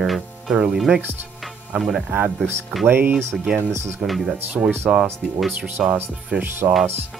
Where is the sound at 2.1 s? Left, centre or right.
Right.